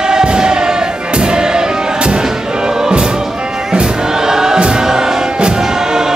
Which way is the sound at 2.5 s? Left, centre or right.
Right.